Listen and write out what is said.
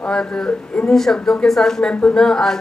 और इन्हीं शब्दों के साथ मैं पुनः आज।